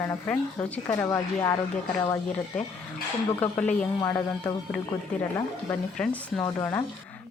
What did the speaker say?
Friend, ರುಚಿಕರವಾಗಿ ಆರೋಗ್ಯಕರವಾಗಿರುತ್ತೆ. ಕುಂಬಳಕಾಯಿ ಪಲ್ಯ ಹೆಂಗೆ ಮಾಡೋದಂತ ಒಬ್ರಿಗೆ ಗೊತ್ತಿರಲ್ಲ. ಬನ್ನಿ ಫ್ರೆಂಡ್ಸ್, ನೋಡೋಣ.